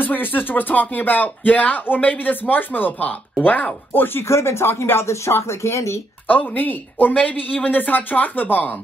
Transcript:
This what your sister was talking about? Yeah, or maybe this marshmallow pop. Wow. Or she could have been talking about this chocolate candy. Oh, neat. Or maybe even this hot chocolate bomb.